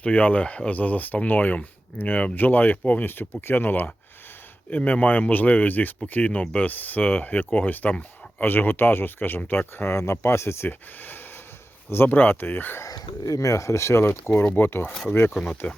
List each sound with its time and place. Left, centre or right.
0.0 s speech: left
6.4 s speech: left
6.7 s speech: left
9.9 s speech: left
10.7 s speech: left
12.8 s speech: left
15.6 s speech: left